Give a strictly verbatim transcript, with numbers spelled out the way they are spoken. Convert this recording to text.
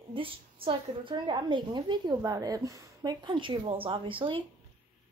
This, so I could return it. I'm making a video about it. My Countryballs, obviously.